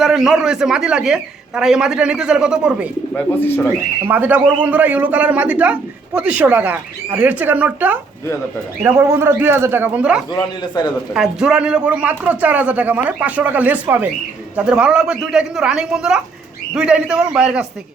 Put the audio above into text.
নর রয়েছে, মাদি লাগে, তারা এই মাদিটা নিতে চাইলে কত পড়বে? ভাই 2500 টাকা। মাদিটা পড়বে বন্ধুরা, ইয়েলো কালার মাদিটা 2500 টাকা। আর রেড চেকার নটটা 2000 টাকা। এটা পড়বে বন্ধুরা 2000 টাকা বন্ধুরা। জোড়া নিলে 4000 টাকা। আর জোড়া নিলে পড়বে মাত্র 4000 টাকা, মানে 500 টাকা লেস পাবেন। যাদের ভালো লাগবে দুইটা কিন্তু রানিং বন্ধুরা, দুইটাই নিতে পারেন বাইরের কাছ থেকে।